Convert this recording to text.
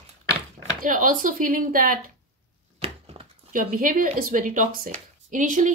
They're also feeling that your behavior is very toxic. Initially,